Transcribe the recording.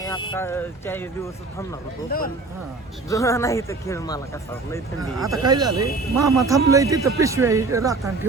आता 40 दिवस थांबणार होतो, पण जुना नाही तर खेळ मला कसा लय थंडी. आता काय झालंय, मामा थांबलंय तिथं पिशव्या राखण.